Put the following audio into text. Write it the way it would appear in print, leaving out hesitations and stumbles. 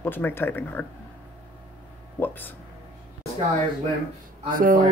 Which will make typing hard. Whoops. Sky limp. So.